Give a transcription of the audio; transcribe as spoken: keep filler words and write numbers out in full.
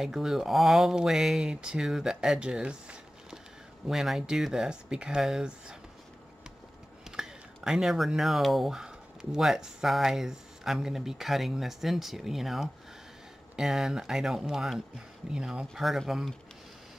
I glue all the way to the edges when I do this because I never know what size I'm gonna be cutting this into, you know, and I don't want, you know, part of 'em.